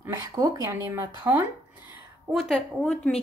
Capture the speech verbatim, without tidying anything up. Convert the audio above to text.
محكوك يعني مطحون، وت... وتميكسي.